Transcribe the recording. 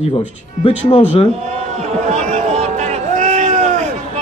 Być może.